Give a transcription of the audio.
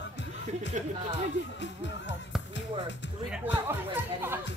We were 3/4 of the way heading into